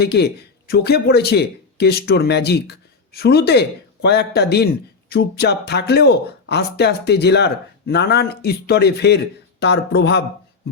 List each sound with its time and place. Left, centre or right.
0.0 s speech: left